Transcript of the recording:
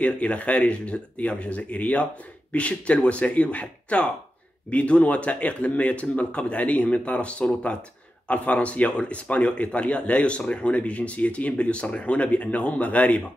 إلى خارج الديار الجزائرية بشتى الوسائل وحتى بدون وثائق. لما يتم القبض عليهم من طرف السلطات الفرنسية والإسبانية وإيطاليا لا يصرحون بجنسيتهم، بل يصرحون بأنهم مغاربة.